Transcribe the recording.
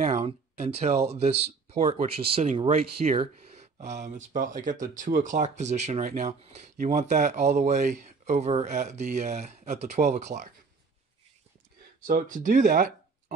Down until this port, which is sitting right here, it's about like at the 2 o'clock position right now. You want that all the way over at the 12 o'clock. So to do that,